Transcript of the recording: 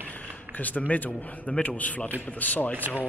Because the middle's flooded, but the sides are all